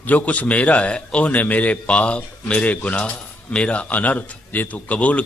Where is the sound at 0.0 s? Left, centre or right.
Centre.